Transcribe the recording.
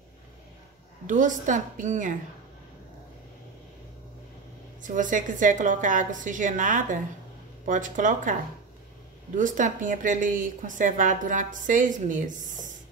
Duas tampinhas. Se você quiser colocar água oxigenada, pode colocar. Duas tampinhas para ele conservar durante 6 meses.